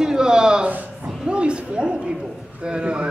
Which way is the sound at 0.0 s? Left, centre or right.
Centre.